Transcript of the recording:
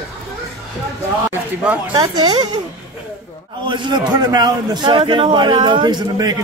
$50. That's it? I was gonna put him out in the second, but I didn't know if he was gonna make it.